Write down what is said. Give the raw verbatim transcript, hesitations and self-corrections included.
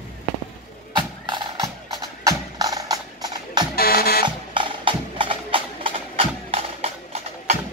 (no speech)